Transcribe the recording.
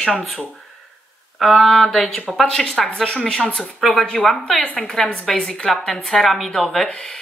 Miesiącu. Dajcie popatrzeć, tak, w zeszłym miesiącu wprowadziłam. To jest ten krem z Basic Lab, ten ceramidowy.